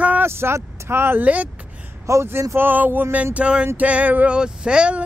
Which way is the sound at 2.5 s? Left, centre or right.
Right.